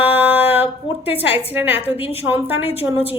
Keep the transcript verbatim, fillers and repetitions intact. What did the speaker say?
করতে চাইছিলেন এতদিন, সন্তানের জন্য।